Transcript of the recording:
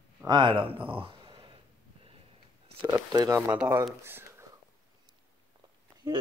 I don't know. It's an update on my dogs.